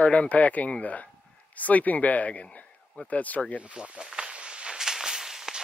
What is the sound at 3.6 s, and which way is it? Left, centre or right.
Speech, right.